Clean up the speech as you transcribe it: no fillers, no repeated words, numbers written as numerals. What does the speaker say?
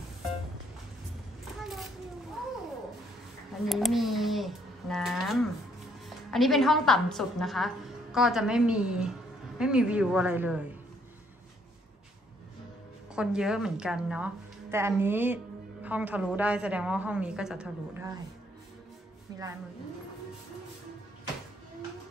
อันนี้มีน้ำ อันนี้เป็นห้องต่ำสุดนะคะ ก็จะไม่มีวิวอะไรเลย คนเยอะเหมือนกันเนาะ แต่อันนี้ห้องทะลุได้แสดงว่าห้องนี้ก็จะทะลุได้ มีลายมืออีก